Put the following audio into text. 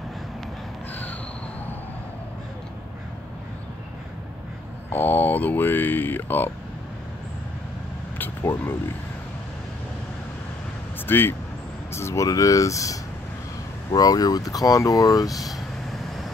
All the way up to Port Moody. It's deep. This is what it is. We're out here with the Condors.